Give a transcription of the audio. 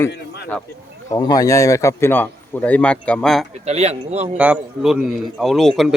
ครับ ของห้อยใหญ่ไว้ครับพี่น้อง ผู้ใดมักก็มา เป็นตาเลี้ยงงัว ครับ รุ่นเอาลูกเพิ่นไป